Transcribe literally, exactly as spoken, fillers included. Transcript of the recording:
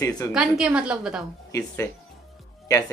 कन के मतलब बताओ। किससे, कैसे?